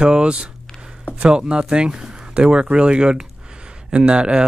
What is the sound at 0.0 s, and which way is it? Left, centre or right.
Speech, centre.